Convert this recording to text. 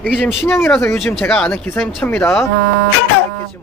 이게 지금 신형이라서 요즘 제가 아는 기사님 차입니다. 이렇게 지금.